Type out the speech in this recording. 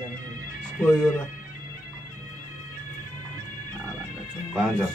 ହୋଇଗଲା। 5।